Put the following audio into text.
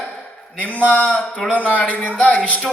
ನಿಮ್ಮ ತುಳುನಾಡಿನಿಂದ ಇಷ್ಟು.